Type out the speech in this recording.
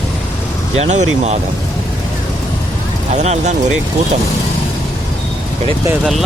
ஜனவரி மாதம், அதனால்தான் ஒரே கூட்டம். கிடைத்ததெல்லாம்.